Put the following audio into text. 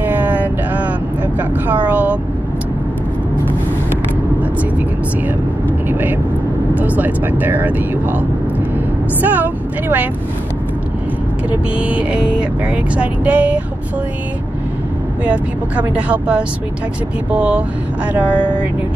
And I've got Carl. Let's see if you can see him. Anyway, those lights back there are the U-Haul. So anyway, gonna be a very exciting day. Hopefully we have people coming to help us. We texted people at our new